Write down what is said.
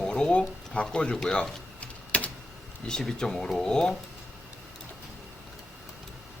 로 바꿔주고요. 22.5로.